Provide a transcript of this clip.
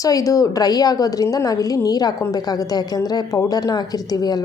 So ಇದು dry ಆಗೋದ್ರಿಂದ ನಾವಿಲ್ಲಿ ನೀರು ಹಾಕ್ಕೊಬೇಕಾಗುತ್ತೆ, ಯಾಕೆಂದರೆ ಪೌಡರ್ನ ಹಾಕಿರ್ತೀವಿ ಅಲ್ವಾ.